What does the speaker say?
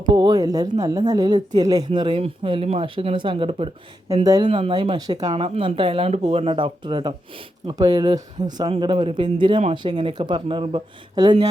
അപ്പോൾ എല്ലാവരും നല്ല നിലയിലെത്തിയല്ലേ എന്ന് പറയും. അതിൽ മാഷ് ഇങ്ങനെ സങ്കടപ്പെടും. എന്തായാലും നന്നായി മാഷെ കാണാം എന്നിട്ട് അയാളാണ്ട് പോവാണ് ഡോക്ടർ കേട്ടോ. അപ്പോൾ അയാൾ സങ്കടം വരും. ഇപ്പോൾ എന്തിനാ മാഷെ ഇങ്ങനെയൊക്കെ പറഞ്ഞു പറയുമ്പോൾ, അല്ല ഞാൻ.